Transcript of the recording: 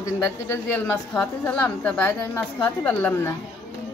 দিন বাড়িতে জিয়াল মাছ খাওয়াতে গেলাম, তা বাইরে আমি মাছ খাওয়াতে পারলাম না।